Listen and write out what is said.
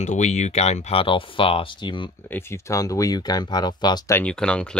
The Wii U gamepad off first. If you've turned the Wii U gamepad off first, then you can unclip.